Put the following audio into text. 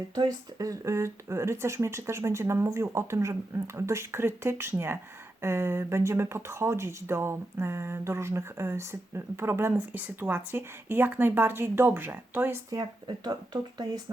To jest, Rycerz Mieczy też będzie nam mówił o tym, że dość krytycznie będziemy podchodzić do różnych problemów i sytuacji i jak najbardziej dobrze. To tutaj jest.